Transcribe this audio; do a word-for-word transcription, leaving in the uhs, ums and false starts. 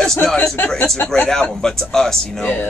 It's, no, it's a great, it's a great album, but to us, you know, Yeah.